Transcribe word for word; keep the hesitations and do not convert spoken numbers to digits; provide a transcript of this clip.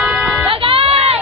Go, guys!